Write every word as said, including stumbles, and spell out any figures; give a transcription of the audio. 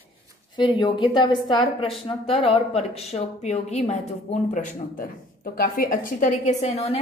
फिर योग्यता विस्तार प्रश्नोत्तर और परीक्षोपयोगी महत्वपूर्ण प्रश्नोत्तर। तो काफी अच्छी तरीके से इन्होंने।